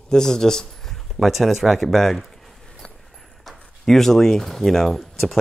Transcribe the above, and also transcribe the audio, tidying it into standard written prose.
This is just my tennis racket bag. Usually, to play.